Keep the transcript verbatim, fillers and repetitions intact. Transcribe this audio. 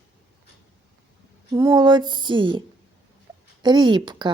Молодці. Ріпка.